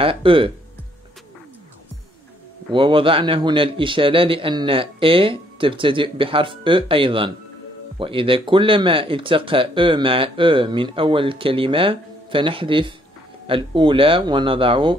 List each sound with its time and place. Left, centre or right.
0.0 s speech: centre
2.7 s speech: centre